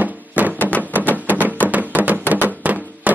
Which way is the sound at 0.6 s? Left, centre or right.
Left.